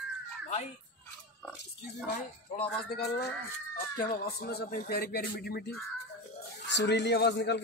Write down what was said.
भाई excuse me भाई, थोड़ा आवाज़ निकालना। आपकी हम आवाज़ सुनना चाहते हैं, प्यारी प्यारी मीठी मीठी सुरीली आवाज़ निकाल।